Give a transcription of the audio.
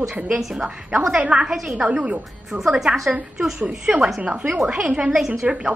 沉淀型的，然后再拉开这一道又有紫色的加深，就属于血管型的。所以我的黑眼圈类型其实比较。